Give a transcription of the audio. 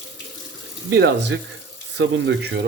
Birazcık sabun döküyorum.